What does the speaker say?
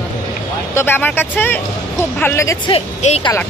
তবে আমার কাছে খুব ভালো লেগেছে এই কালার।